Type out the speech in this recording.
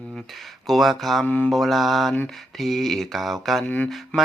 กลัวคำโบราณที่กล่าวกัน